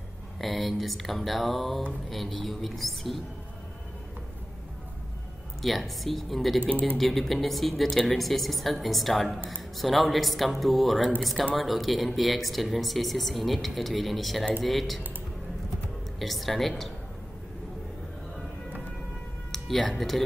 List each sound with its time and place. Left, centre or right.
0.4 s speech: centre
5.6 s speech: centre
16.2 s speech: centre
19.5 s speech: centre